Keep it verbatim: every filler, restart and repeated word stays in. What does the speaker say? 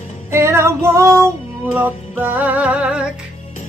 And I won't look back.